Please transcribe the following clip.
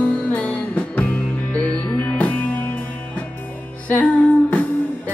Human being. Sound.